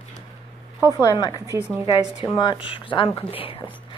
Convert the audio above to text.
Hopefully I'm not confusing you guys too much, because I'm confused.